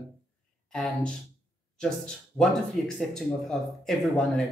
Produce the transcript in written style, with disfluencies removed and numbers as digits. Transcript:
And just wonderfully accepting of everyone and